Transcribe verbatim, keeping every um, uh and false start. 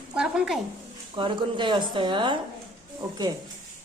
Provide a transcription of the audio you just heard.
కొరకునకాయ. కొరకునకాయ వస్తాయా? ఓకే.